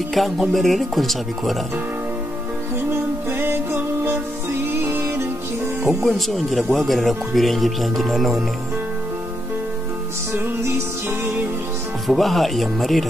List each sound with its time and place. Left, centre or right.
0.1 s speech: centre
2.9 s music: right
6.0 s speech: centre
10.3 s music: right
12.1 s speech: centre